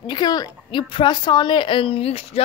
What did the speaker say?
You press on it and you